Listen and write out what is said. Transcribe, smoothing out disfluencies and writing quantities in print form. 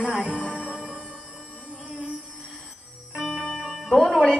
आहे. दोन ओळी.